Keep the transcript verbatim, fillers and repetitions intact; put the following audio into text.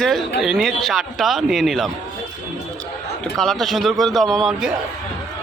এ নিয়ে চারটা নিয়ে নিলাম। তো কালারটা সুন্দর করে দাও মামাকে।